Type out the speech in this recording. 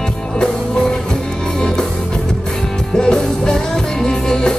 Magammal én, de döntsd el, mennyit ér.